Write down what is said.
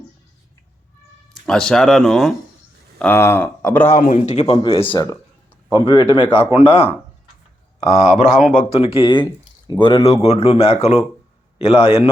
ఆ శారాను అబ్రహాము ఇంటికి పంపివేశాడు. పంపివేయటమే కాకుండా అబ్రహాము భక్తునికి గొర్రెలు, గొడ్లు, మేకలు ఇలా ఎన్నో.